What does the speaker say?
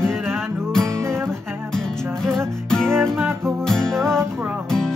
That I know never happened. Try to get my point across.